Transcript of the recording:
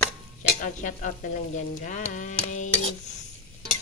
Shout out, shout out na lang dyan, guys.